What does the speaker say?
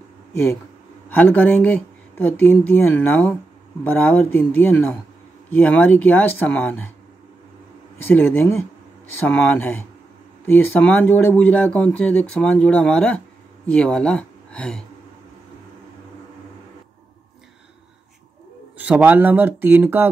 1। हल करेंगे तो 3 3 9 बराबर 3 3 9, ये हमारी क्या है, समान है, इसे लिख देंगे समान है। तो ये समान जोड़े बूझ रहा है कौन से, देख समान जोड़ा हमारा ये वाला है। सवाल नंबर 3 का।